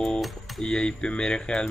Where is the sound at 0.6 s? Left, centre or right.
Centre.